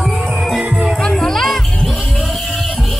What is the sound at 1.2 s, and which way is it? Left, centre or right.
Music, centre.